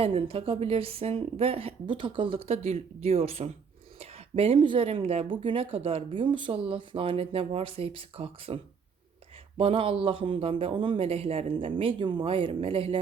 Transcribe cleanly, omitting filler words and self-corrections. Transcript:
Kendin takabilirsin ve bu takıldıkta diyorsun: Benim üzerimde bugüne kadar büyü musallat lanet ne varsa hepsi kalksın. Bana Allah'ımdan ve onun meleklerinden, medyum Mahir melekler.